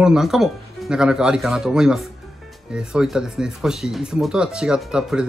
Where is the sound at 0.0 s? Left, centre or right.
Centre.